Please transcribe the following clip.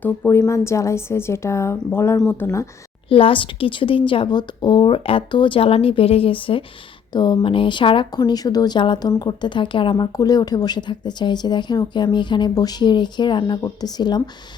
পরিমাণ জ্বালাইছে যেটা বলার মতো না। লাস্ট কিছুদিন যাবৎ ওর এত জ্বালানি বেড়ে গেছে, তো মানে সারাক্ষণই শুধু জ্বালাতন করতে থাকে আর আমার কোলে উঠে বসে থাকতে চাই। যে দেখেন ওকে আমি এখানে বসিয়ে রেখে রান্না করতেছিলাম।